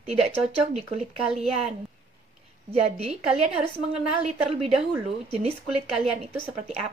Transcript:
tidak cocok di kulit kalian. Jadi, kalian harus mengenali terlebih dahulu jenis kulit kalian itu seperti apa.